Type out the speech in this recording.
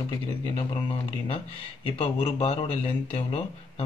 கண்டுபிடிக்கிறதுக்கு என்ன பண்ணணும் அப்படின்னா, இப்போ ஒரு பாரோட லென்த் எவ்வளோ?